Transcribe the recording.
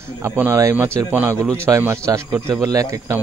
আপনারা এই মাছের পোনাগুলো 6 মাস চাষ করতে পারলে এক একটা।